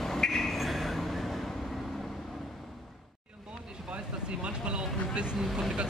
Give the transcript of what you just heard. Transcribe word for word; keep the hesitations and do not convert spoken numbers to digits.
An Bord. Ich weiß, dass Sie manchmal auch ein bisschen Kommunikation.